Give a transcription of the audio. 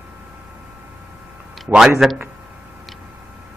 وعايزك.